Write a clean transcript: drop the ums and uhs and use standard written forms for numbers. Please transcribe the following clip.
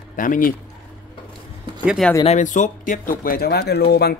80.000. Tiếp theo thì nay bên shop tiếp tục về cho bác cái lô băng.